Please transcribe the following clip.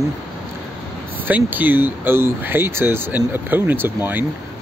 Thank you, oh haters and opponents of mine.